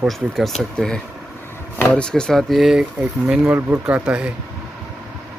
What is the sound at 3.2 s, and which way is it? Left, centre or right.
Speech, centre.